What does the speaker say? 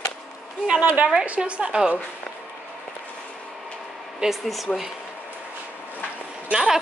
You got no directional sign. Oh, that's this way. Not I.